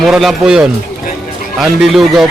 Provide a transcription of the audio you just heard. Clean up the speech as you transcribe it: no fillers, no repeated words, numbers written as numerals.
Mura lang po yun. Andy Lugaw.